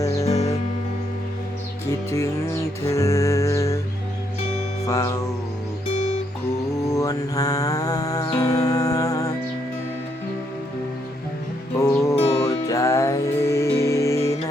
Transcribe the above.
คิดถึงเธอ เฝ้า ควรหา โอ้ใจ